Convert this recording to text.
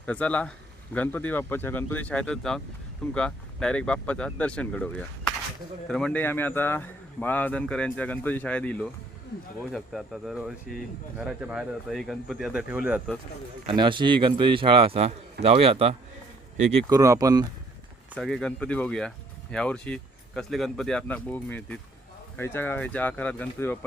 तर चला, गणपती बाप्पाच्या गणपती शाळेतच जाऊन तुमका डायरेक्ट बाप्पाचा दर्शन घडवूया. तर मंडळी, आम्ही आता बाळा हळदणकर यांच्या गणपती शाळेत इलो. बघू शकता, आता दरवर्षी घराच्या बाहेर जातं हे गणपती आता ठेवले जातात आणि अशी ही गणपती शाळा असा. जाऊया आता, एक एक करून आपण सगळे गणपती बघूया. यावर्षी कसले गणपती आपणाक बघूक मिळतील, खयच्या खयच्या आकारात गणपती बाप्पा.